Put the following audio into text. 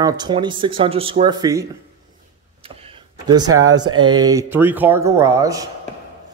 Around 2,600 square feet. This has a 3-car garage.